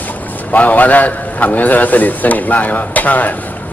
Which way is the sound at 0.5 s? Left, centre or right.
Left.